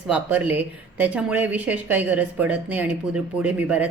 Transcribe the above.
वापरले, त्याच्यामुळे विशेष काही गरज पडत नाही. आणि पुढे पुढे मी बऱ्याच.